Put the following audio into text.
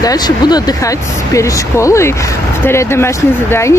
Дальше буду отдыхать перед школой, повторять домашние задания.